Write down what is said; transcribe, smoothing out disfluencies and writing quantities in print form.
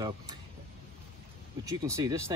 But you can see this thing.